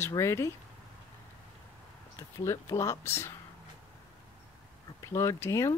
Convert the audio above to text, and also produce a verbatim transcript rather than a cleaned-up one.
Ready. The flip-flops are plugged in.